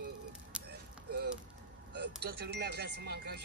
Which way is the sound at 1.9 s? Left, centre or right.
Right.